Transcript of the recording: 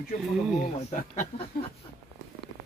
Jump on the wall like that.